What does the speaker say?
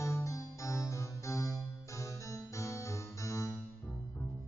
(no speech)